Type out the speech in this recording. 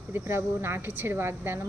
ఇది ప్రభు నాకు ఇచ్చేడు వాగ్దానం.